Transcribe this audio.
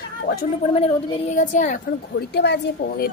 প্রচণ্ড পরিমাণে রোদ বেরিয়ে গেছে, আর এখন ঘড়িতে বাজে 1:45।